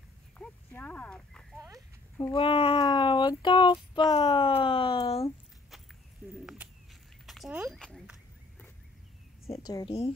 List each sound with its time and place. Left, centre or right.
0.4 s horse: centre
2.1 s speech: centre
7.2 s a sound: centre
9.5 s speech: centre